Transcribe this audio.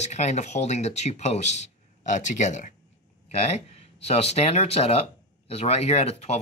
Kind of holding the two posts together. Okay, so standard setup is right here at a 12.